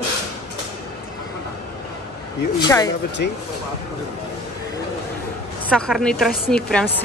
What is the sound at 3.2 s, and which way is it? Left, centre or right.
Speech, left.